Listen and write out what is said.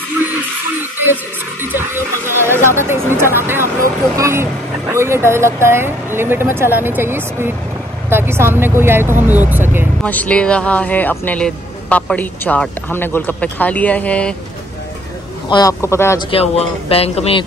Full तेज scooty चल रही है, मजा आया। ज़्यादा तेज नहीं चलाते हैं हम लोग क्योंकि वो ये डर लगता है, लिमिट में चलानी चाहिए स्पीड ताकि सामने कोई आए तो हम रोक सकें। मश ले रहा है अपने लिए पापड़ी चाट, हमने गोलगप्पे खा लिया है। और आपको पता है आज क्या हुआ, बैंक में एक